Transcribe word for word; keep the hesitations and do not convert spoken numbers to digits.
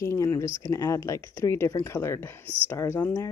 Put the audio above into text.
And I'm just gonna add like three different colored stars on there.